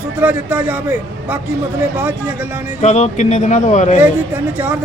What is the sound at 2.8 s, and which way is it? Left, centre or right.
Speech, left.